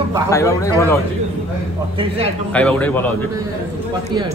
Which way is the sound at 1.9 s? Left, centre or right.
Centre.